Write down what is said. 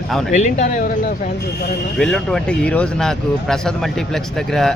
అవునండి. వెళ్ళింటారా ఎవరన్నా ఫ్యాన్స్ సరేనా? వెళ్ళుంటాం అంటే ఈ రోజు నాకు ప్రసాద్ మల్టీప్లెక్స్ దగ్గర.